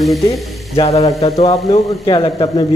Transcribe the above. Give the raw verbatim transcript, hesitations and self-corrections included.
ज़्यादा लगता है। तो आप लोगों को क्या लगता है अपने?